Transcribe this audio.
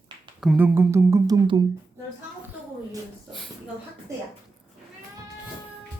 금동금동금동동. 널 상업적으로 이용했어. 이건 학대야.